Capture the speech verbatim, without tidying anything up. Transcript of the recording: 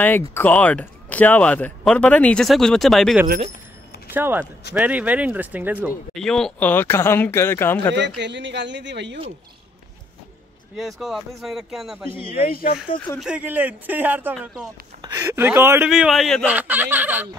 My God, क्या बात है। और पता है नीचे से कुछ बच्चे बाय भी कर रहे थे, क्या बात है। Very very interesting, let's go. यूं काम कर, काम खत्म। थैली निकालनी थी भैयू, ये इसको वापस वहीं रख के आना पड़ेगा। यही शब्द तो सुनने के लिए इंतजार था मेरे को। रिकॉर्ड भी भाई ये तो। यही निकाल।